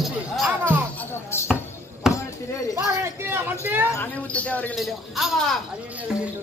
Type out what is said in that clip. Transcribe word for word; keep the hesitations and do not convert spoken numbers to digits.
ஆமாம். வாகனத்திலே வாகனத்திலே அமர்ந்து அனைத்து தேவர்களிலும் ஆமாம். அரியணையில்.